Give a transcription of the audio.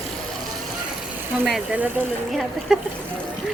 Ho medal lo dolo ni hat.